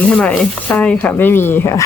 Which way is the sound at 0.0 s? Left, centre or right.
Centre.